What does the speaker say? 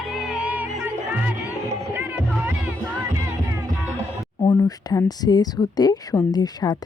অনুষ্ঠান শেষ হতে সন্ধে 7।